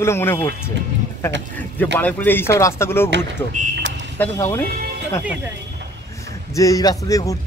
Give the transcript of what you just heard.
মনে পড়ছে যে বারুইপুরের এইসব রাস্তাগুলোও ঘুরতো, তাই তো শ্রাবণী? যে এই রাস্তা দিয়ে ঘুরতো।